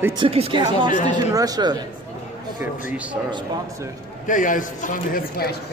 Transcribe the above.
They took his cat hostage in Russia. Capri Sun. Sponsored. Okay, guys, it's time to head to class.